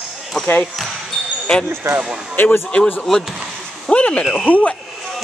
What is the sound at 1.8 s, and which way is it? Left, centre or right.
Speech, right.